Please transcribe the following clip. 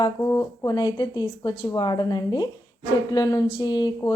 ఆకు కొని అయితే తీసుకొచ్చి వాడనండి. చెట్ల నుంచి.